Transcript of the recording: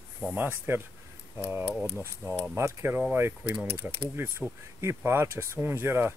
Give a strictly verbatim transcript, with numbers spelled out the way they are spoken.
Flomaster, odnosno marker ovaj koji ima unutra kuglicu i parče sunđera.